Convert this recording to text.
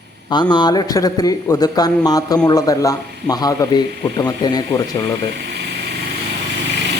ആ നാലക്ഷരത്തിൽ ഒതുക്കാൻ മാത്രമുള്ളതല്ല മഹാകവി കുട്ടുമത്തേനെക്കുറിച്ചുള്ളത്.